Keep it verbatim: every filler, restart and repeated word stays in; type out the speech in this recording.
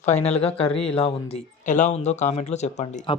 ఫైనల్గా కర్రీ ఇలా ఉంది. ఎలా ఉందో కామెంట్లో చెప్పండి.